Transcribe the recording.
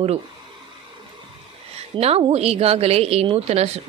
ನಾವು ಈಗಾಗಲೇ ಈ ನೂತನ